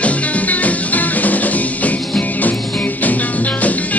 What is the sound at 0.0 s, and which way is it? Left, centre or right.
Music, left.